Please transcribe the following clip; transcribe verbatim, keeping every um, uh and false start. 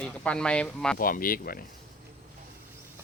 ก็ปั่นไม้มาพร้อมอีกบัดนี้